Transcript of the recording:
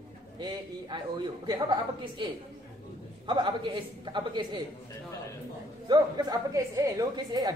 A, E, I, O, U. Okay, how about uppercase A? How about uppercase A? So, because uppercase A and lowercase a are